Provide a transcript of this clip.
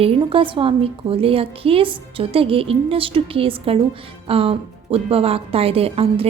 Renukaswamy ಕೊಲೆಯ case ಜೊತೆಗೆ ಇನ್ನಷ್ಟು ಕೇಸ್ಗಳು ಉದ್ಭವ ಆಗ್ತಾ ಇದೆ. ಅಂದರೆ.